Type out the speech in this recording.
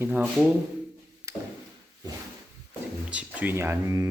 확인하고 지금 집주인이 안